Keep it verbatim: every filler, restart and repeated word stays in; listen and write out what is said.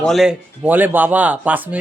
বলে বলে বাবা পাঁচ মিনিট।